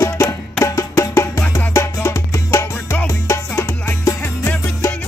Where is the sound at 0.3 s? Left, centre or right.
Left.